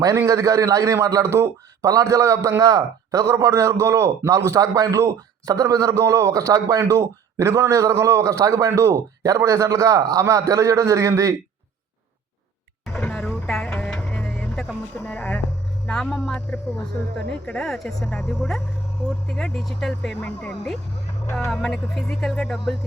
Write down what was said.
Mining అధికారి నాగిని మాట్లాడుతూ పల్నాడు జిల్లా వ్యాప్తంగా పెదకూరపాడు నియోజకవర్గంలో 4 స్టాక్ పాయింట్లు, సత్తెనపల్లి నియోజకవర్గంలో ఒక స్టాక్ పాయింటు, వినుకొండ నియోజకవర్గంలో ఒక స్టాక్ పాయింటు ఏర్పాటు చేసినట్లుగా ఆమె తెలియజేయడం జరిగింది. అమ్ముతున్నారు, ఎంత అమ్ముతున్నారు, నామమాత్రపు వసూలుతోనే ఇక్కడ చేస్తున్నారు. అది కూడా పూర్తిగా డిజిటల్ పేమెంట్ అండి. మనకు ఫిజికల్గా డబ్బులు.